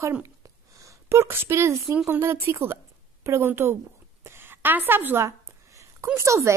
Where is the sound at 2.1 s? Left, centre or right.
Right.